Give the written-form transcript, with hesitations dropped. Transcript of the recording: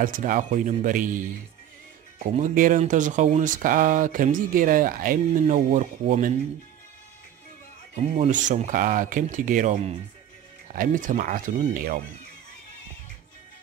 መዓልቲ ደኣ ኮይኑ እምበሪ፣ ከምኡ ገይረ እንተዝኸውንስ ከኣ ከምዚ ገይረ ኣይምነወርክዎምን እሞ ንሶም ከኣ ከምቲ ገይሮም ኣይምተመዓቱንን ነይሮም።